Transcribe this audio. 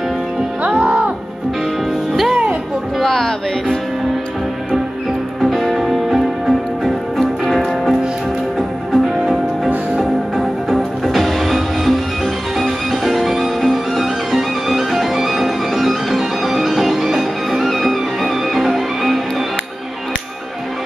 А, де поклавись?